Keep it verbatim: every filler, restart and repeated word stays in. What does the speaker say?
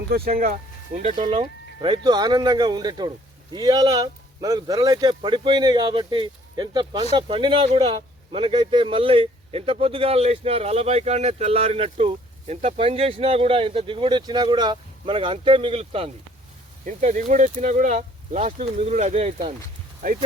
సంతోషంగా ఉండేటోళ్ళం, రైతు ఆనందంగా ఉండేటోడు. ఇవాళ మనకు ధరలైతే పడిపోయినాయి కాబట్టి ఎంత పంట పండినా కూడా మనకైతే మళ్ళీ ఎంత పొద్దుగా లేచినా రాళ్ళబాయి కాడనే తెల్లారినట్టు, ఎంత పని చేసినా కూడా, ఎంత దిగుబడి వచ్చినా కూడా మనకు అంతే మిగులుతుంది. ఎంత దిగుబడి వచ్చినా కూడా లాస్ట్కు మిగులుడు అదే అవుతుంది. అయితే.